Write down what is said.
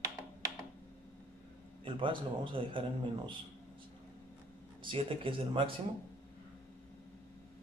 El bass lo vamos a dejar en menos 7, que es el máximo.